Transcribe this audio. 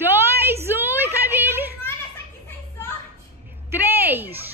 2, 1 e Camille. Olha essa aqui tem sorte. 3.